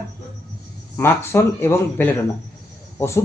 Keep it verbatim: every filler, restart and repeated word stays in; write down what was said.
মাক্সল এবং বেলেডোনা ওষুধ।